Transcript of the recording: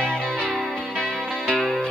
(no speech)